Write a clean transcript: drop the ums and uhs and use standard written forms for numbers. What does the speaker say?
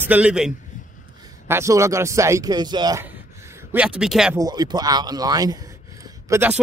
The living. That's all I've got to say, because we have to be careful what we put out online. But that's